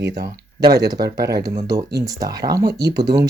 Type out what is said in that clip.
Відео. Давайте тепер перейдемо до інстаграму і подивимося.